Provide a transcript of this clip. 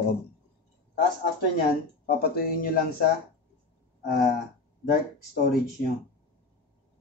Loob. Tapos after nyan, papatuyuin nyo lang sa dark storage nyo.